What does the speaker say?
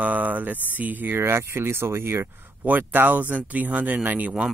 Let's see here. Actually, it's over here. 4,391.